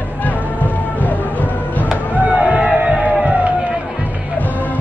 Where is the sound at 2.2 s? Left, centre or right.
Right.